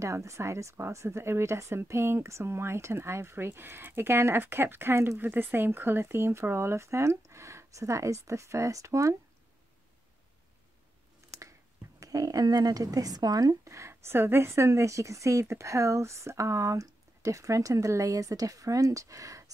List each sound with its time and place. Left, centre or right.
0.0 s speech: right
12.0 s speech: right
13.7 s speech: right